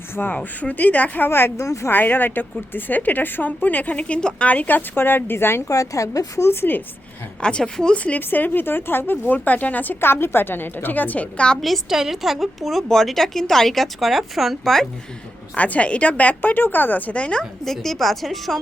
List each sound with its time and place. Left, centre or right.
0.3 s a woman's voice: left
1.3 s a woman's voice: left
1.5 s speech: left
1.9 s a woman's voice: left
5.6 s speech: left
6.5 s a woman's voice: left
7.4 s speech: centre
7.9 s a woman's voice: left
11.6 s a woman's voice: centre
15.5 s a woman's voice: left
17.2 s speech: centre
17.7 s a woman's voice: centre